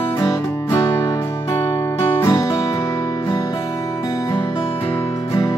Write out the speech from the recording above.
(no speech)